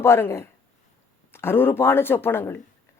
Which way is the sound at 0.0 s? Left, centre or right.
Left.